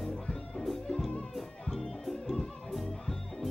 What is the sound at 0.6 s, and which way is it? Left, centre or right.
Music, centre.